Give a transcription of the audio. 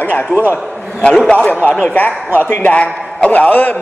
Nhà Chúa thôi. Lúc đó thì ông ở nơi khác, ông ở thiên đàng, ông ở.